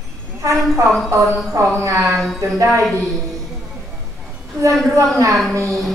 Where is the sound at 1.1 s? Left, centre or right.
Right.